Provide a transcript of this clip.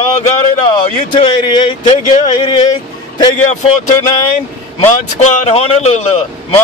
All got it all. You too, 88. Take care, 88. Take care, 429. Mod Squad, Honolulu.